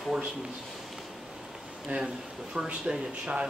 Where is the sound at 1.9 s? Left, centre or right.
Right.